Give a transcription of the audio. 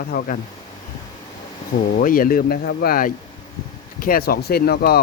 เท่ากัน โหอย่าลืมนะครับว่า แค่2เส้นเนาะก็